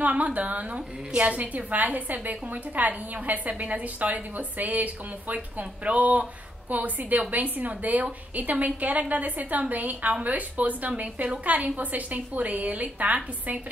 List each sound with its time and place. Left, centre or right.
0.0 s a woman's voice: right